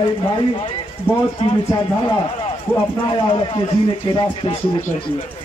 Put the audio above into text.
एक भाई बौद्ध की विचारधारा को अपनाया और अपने जीने के रास्ते शुरू कर दिए।